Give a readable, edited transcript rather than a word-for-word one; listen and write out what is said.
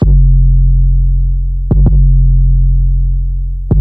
(no speech)